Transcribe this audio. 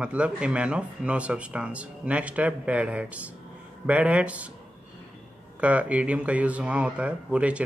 मतलब a man of no substance. Next है bad hats. Bad hats का idiom का यूज़ वहाँ होता है बुरे।